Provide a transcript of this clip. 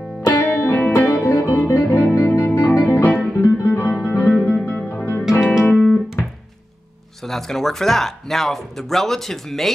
So that's gonna work for that. Now, the relative